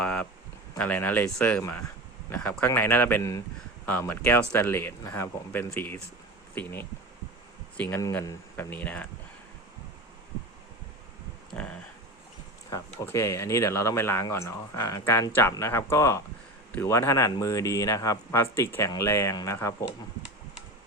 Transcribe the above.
อะไรนะ Razer มานะครับ ข้างในน่าจะเป็นเหมือนแก้วสแตนเลสนะครับผมเป็นสีนี้ สีเงินเงินแบบนี้นะฮะ ครับโอเค อันนี้เดี๋ยวเราต้องไปล้างก่อนเนาะการจับนะครับก็ถือว่าถนัดมือดีนะครับ พลาสติกแข็งแรงนะครับผม